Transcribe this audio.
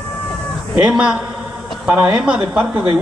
Emma, para Emma de parte de